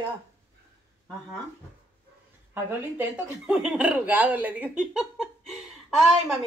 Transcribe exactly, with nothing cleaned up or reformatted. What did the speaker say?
Ajá. Hago el intento que no me arrugado, le digo yo. Ay, mami.